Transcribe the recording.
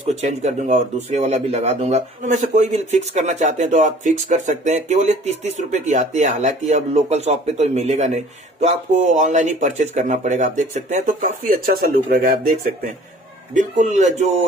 इसको चेंज कर दूंगा और दूसरे वाला भी लगा दूंगा। उनमें से कोई भी फिक्स करना चाहते हैं तो आप फिक्स कर सकते हैं। केवल ये 30-30 रुपए की आती है, हालांकि अब लोकल शॉप पे तो मिलेगा नहीं, तो आपको ऑनलाइन ही परचेज करना पड़ेगा। आप देख सकते हैं तो काफी अच्छा सा लुक रहेगा, आप देख सकते हैं बिल्कुल जो।